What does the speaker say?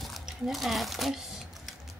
I'm gonna add this.